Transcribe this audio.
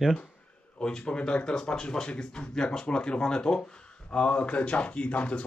Nie? Oj, ci powiem tak, jak teraz patrzysz właśnie, jak masz polakierowane to, a te ciapki i tamte są.